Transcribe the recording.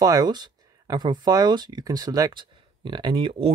Files, and from Files you can select any